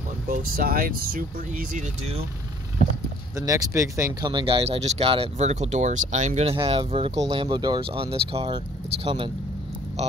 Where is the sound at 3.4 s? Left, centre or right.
Centre.